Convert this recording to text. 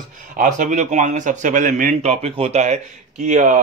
आप सभी लोग को मालूम है सबसे पहले मेन टॉपिक होता है कि